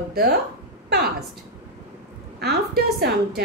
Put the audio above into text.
The past. After some